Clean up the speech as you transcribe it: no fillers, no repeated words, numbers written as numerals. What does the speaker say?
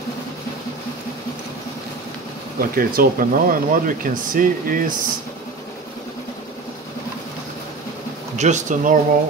Okay, it's open now, and what we can see is just a normal